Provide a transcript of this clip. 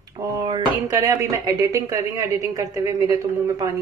और यकीन करें अभी मैं एडिटिंग कर रही हूँ, एडिटिंग करते हुए मेरे तो मुंह में पानी।